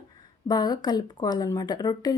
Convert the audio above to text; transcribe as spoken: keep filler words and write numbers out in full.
బాగా కలుపుకోవాలన్నమాట. రొట్టెలు.